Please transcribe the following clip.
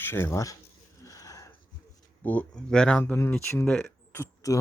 Şey var. Bu verandanın içinde tuttuğum.